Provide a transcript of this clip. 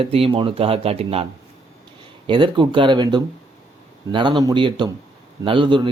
இடத்தையும் அவனுக்காக காட்டினான். எதற்கு உட்கார வேண்டும்? நடனம் முடியட்டும். நல்லதொரு.